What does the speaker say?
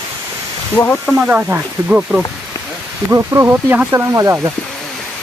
बहुत तो मज़ा आ जाए। गोप्रो हो तो यहाँ चलाने मज़ा आ जाए।